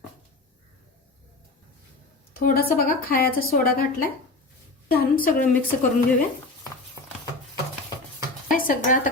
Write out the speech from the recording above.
थोडासा बघा खायचा सोडा घातलाय, घालून सगळं मिक्स करून घेऊया. सगळं आता.